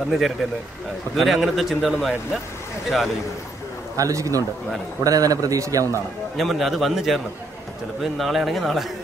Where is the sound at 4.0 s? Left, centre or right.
Right.